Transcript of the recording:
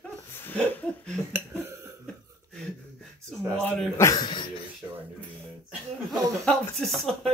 Some water. Video we show our new roommates. Help just like.